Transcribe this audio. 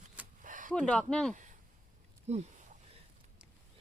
พู้นดอกหนึ่ง